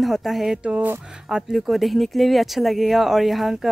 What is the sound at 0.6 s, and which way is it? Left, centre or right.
Speech, right.